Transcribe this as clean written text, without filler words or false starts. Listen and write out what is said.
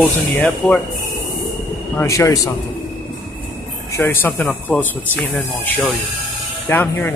In the airport. I'm going to show you something. Show you something up close what CNN won't show you. Down here in